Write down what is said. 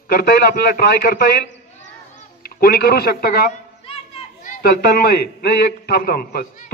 करता येईल आपल्याला? ट्राय करता येईल? कोणी करू शकतं का? चल तन्मय, नाही, एक थांब थांब, बस.